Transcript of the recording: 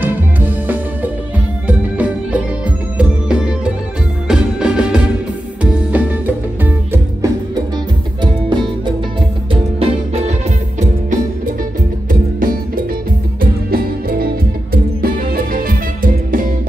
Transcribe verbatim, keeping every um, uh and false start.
(no speech)